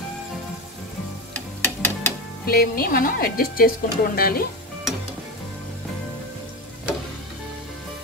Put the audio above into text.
ఫ్లేమ్ని మనం అడ్జస్ట్ చేసుకుంటూ ఉండాలి.